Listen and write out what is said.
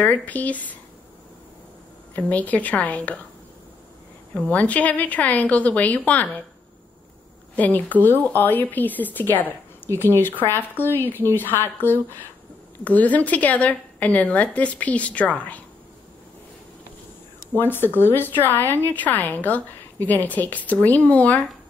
Third piece and make your triangle. And once you have your triangle the way you want it, then you glue all your pieces together. You can use craft glue, you can use hot glue. Glue them together and then let this piece dry. Once the glue is dry on your triangle, you're going to take three more